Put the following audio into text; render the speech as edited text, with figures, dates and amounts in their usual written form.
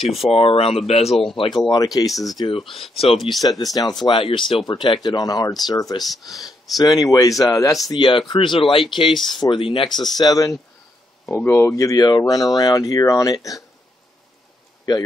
Too far around the bezel like a lot of cases do. So if you set this down flat, you're still protected on a hard surface. So anyways, that's the Cruzerlite case for the Nexus 7. We'll go give you a run around here on it. Got your